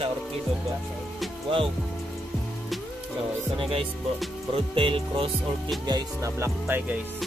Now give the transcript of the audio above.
Orchid o ba? Wow. So ito na guys, broadtail cross orchid guys na black tie guys.